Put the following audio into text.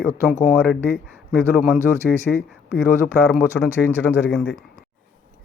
ఉత్తమ్ కుమార్ రెడ్డి నిధులు మంజూరు చేసి ఈరోజు ప్రారంభోత్సవం చేయించడం జరిగింది.